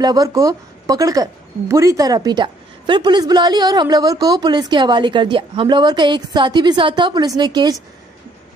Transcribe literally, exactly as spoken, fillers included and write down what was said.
हमलावर को पकड़कर बुरी तरह पीटा। फिर पुलिस बुला ली और हमलावर को पुलिस के हवाले कर दिया। हमलावर का एक साथी भी साथ था। पुलिस ने केस।